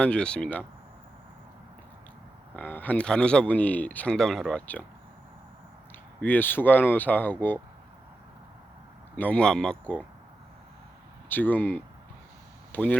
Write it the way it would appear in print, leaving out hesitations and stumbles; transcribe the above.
지난주였습니다. 한 간호사분이 상담을 하러 왔죠. 위에 수간호사하고 너무 안 맞고 지금 본인.